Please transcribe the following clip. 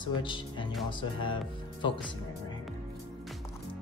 Switch, and you also have focusing ring right here.